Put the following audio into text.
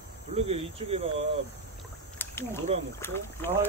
블록을 이쪽에다가 몰아놓고.